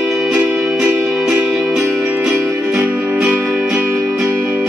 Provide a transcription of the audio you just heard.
(no speech)